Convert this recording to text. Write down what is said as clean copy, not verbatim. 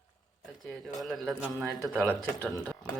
ചേരുവകളെല്ലാം നന്നായിട്ട് തിളച്ചിട്ടുണ്ട്.